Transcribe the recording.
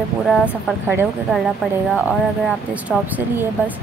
पूरा सफ़र खड़े होकर करना पड़ेगा। और अगर आपने स्टॉप से लिए बस।